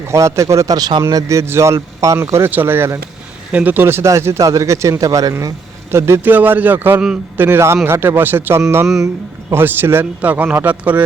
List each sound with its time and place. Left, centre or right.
0.1 s speech: right
1.1 s a man's voice: right
3.5 s speech: centre; by 5.3 s right
5.9 s speech: right
6.2 s a man's voice: right